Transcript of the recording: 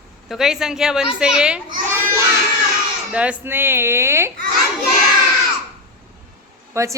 તો કઈ સંખ્યા બનશે એ? 10 ને 1. પછી.